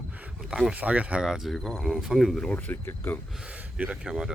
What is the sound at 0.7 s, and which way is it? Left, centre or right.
Speech, right.